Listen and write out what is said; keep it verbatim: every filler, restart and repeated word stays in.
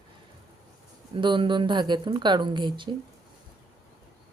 दोन दोन धाग्यातून काढून घ्यायची.